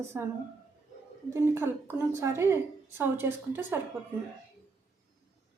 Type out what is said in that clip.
వేసాను. దీన్ని కలుపుకుని ఒకసారి సర్వ్ చేసుకుంటే సరిపోతుంది.